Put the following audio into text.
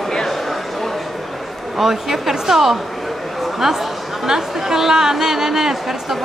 Όχι, ευχαριστώ. Να είστε καλά, ναι, ευχαριστώ.